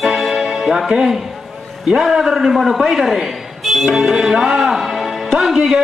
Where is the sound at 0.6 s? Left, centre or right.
Centre.